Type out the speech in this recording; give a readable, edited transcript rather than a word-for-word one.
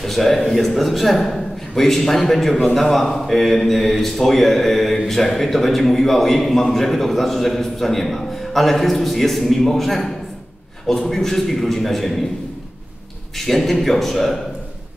Że jest bez grzechu. Bo jeśli pani będzie oglądała swoje grzechy, to będzie mówiła: ojejku, mam grzechy, to znaczy, że Chrystusa nie ma. Ale Chrystus jest mimo grzechów. Odkupił wszystkich ludzi na ziemi. W świętym Piotrze.